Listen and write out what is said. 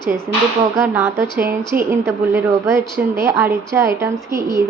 చేసింది పోగా నాతో చేయించి ఇంత బుల్లి రూపాయి వచ్చింది. ఆడిచ్చే ఐటమ్స్కి ఈ.